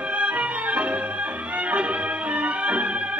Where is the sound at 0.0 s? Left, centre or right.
Right.